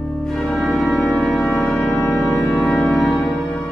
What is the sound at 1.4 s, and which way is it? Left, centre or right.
Music, centre.